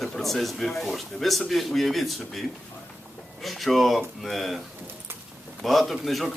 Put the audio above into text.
Про цей збір коштів. Ви собі уявіть собі, що багато книжок.